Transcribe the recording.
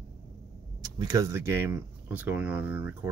Because the game was going on and recording.